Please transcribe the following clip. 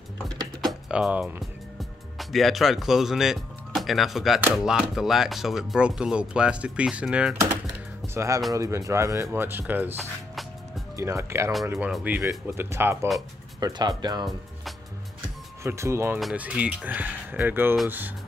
Yeah, I tried closing it and I forgot to lock the latch, so it broke the little plastic piece in there. So I haven't really been driving it much because, you know, I don't really want to leave it with the top up or top down for too long in this heat. There it goes.